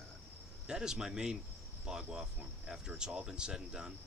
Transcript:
That is my main Bagua form after it's all been said and done.